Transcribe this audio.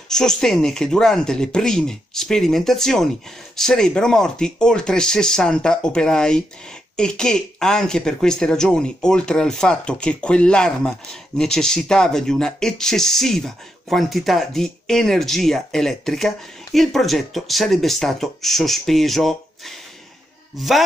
Sostenne che durante le prime sperimentazioni sarebbero morti oltre 60 operai e che anche per queste ragioni, oltre al fatto che quell'arma necessitava di una eccessiva quantità di energia elettrica, il progetto sarebbe stato sospeso. Va.